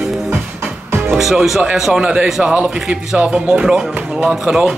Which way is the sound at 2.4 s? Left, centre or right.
Right.